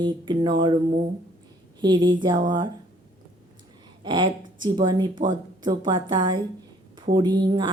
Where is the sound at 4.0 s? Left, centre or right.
Centre.